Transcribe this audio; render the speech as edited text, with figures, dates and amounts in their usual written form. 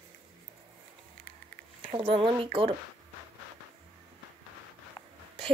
Hold on, let me go to.